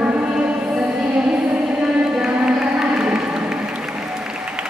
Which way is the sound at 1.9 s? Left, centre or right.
Centre.